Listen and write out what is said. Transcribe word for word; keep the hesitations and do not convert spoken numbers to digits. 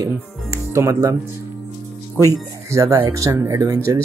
तो मतलब कोई ज़्यादा एक्शन एडवेंचर।